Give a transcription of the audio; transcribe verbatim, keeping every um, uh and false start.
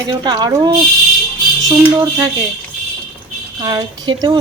ওটা আরও সুন্দর থাকে আর খেতেও।